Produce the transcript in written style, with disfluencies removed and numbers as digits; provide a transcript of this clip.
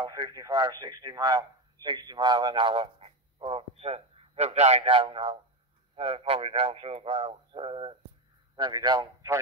55, 60 mile an hour. But they've died down now. Probably down to about maybe down.